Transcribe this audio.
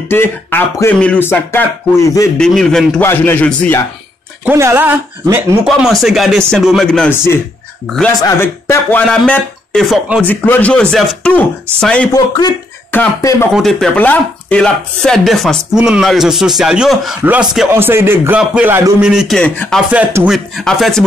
Apre 1804 pou rive 2023 jounen jodi a. Kounye a la, men nou kòmanse gade Sendomeng nan zye. Gras avèk pèp Wanament, e fòk nou di Claude Joseph tou, san ipokrit, kanpe bò kote pèp la, e l ap fè defans pou nou nan rezo sosyal yo, lòske on seri de gran prela dominiken ap fè tweet, ap fè ti.